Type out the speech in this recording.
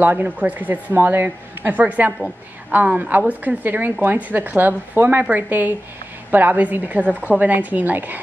Vlogging, of course, because it's smaller. And for example, I was considering going to the club for my birthday, but obviously because of COVID-19, like,